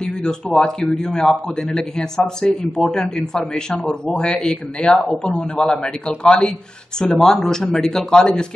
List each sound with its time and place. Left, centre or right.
0.0 s a man's voice: centre